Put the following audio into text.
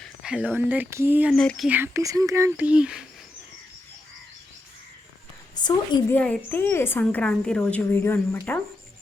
Hello అందరికీ happy Sankranti. So ఇది అయితే సంక్రాంతి రోజు వీడియో అనమాట.